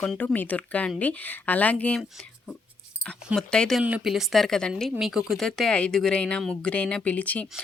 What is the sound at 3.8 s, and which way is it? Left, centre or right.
Speech, centre.